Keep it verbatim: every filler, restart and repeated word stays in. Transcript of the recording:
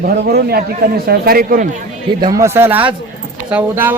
भरभरून या ठिकाणी सहकार्य करून ही धम्मसहल आज चौदा.